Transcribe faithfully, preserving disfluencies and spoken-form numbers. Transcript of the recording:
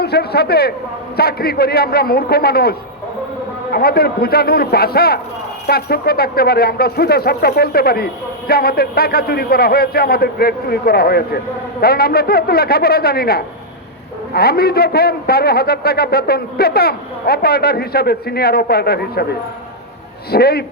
মানুষের সাথে চাকরি করি, আমরা মূর্খ মানুষ, আমাদের বোঝানোর ভাষা পার্থক্য থাকতে পারে। আমরা সোজা সাপটা বলতে পারি যে আমাদের টাকা চুরি করা হয়েছে, আমাদের গ্রেড চুরি করা হয়েছে, কারণ আমরা তো এত লেখাপড়া জানি না। আমি যখন বারো হাজার টাকা বেতন পেতাম অপারেটর হিসাবে, সিনিয়র অপারেটর হিসাবে, সেই।